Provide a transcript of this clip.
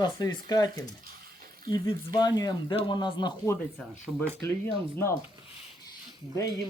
Соискатель і відзванюємо, де вона знаходиться, щоб клієнт знав, де їм.